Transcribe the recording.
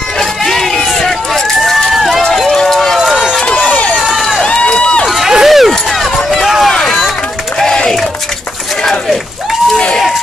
Team Circus! 9, 8, 7, 6.